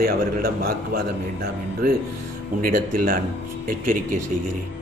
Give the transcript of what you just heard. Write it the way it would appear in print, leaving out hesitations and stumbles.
அவர்களிடம் வாக்குவாதம் வேண்டாம் என்று உன்னிடத்தில் நான் எச்சரிக்கை செய்கிறேன்.